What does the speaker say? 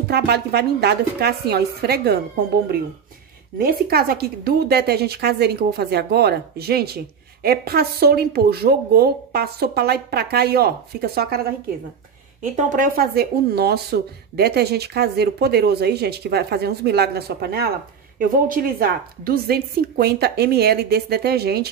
Trabalho que vai me dar de eu ficar assim, ó, esfregando com o Bombril. Nesse caso aqui do detergente caseirinho que eu vou fazer agora, gente, é passou, limpou, jogou, passou pra lá e pra cá e, ó, fica só a cara da riqueza. Então, pra eu fazer o nosso detergente caseiro poderoso aí, gente, que vai fazer uns milagres na sua panela, eu vou utilizar 250 ml desse detergente.